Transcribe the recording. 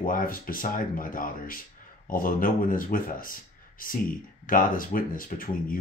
Wives beside my daughters, although no one is with us. See, God is witness between you.